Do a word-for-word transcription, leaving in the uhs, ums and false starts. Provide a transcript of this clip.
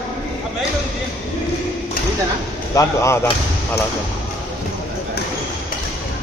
దాంట్లో దాంట్లో అలా.